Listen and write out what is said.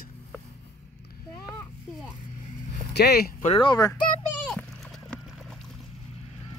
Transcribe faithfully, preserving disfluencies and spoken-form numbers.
Right here. Okay, put it over. Stop it!